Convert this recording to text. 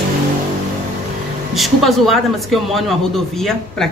Desculpa a zoada, mas que eu moro numa rodovia. Pra